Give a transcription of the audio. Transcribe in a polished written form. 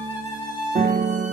(no speech)